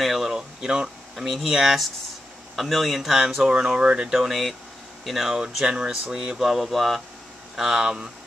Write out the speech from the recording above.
A little. You don't, I mean, he asks a million times over and over to donate, you know, generously, blah, blah, blah.